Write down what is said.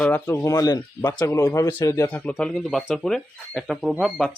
রাত্র ঘুমালেন, বাচ্চাগুলো ওইভাবে ছেড়ে দেওয়া থাকলো, তাহলে কিন্তু বাচ্চার উপরে একটা প্রভাব। বাচ্চা।